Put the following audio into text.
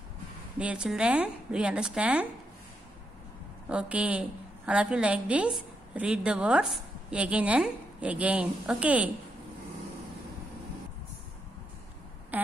Dear children, do you understand? Okay, all of you like this, read the words again and again. Okay.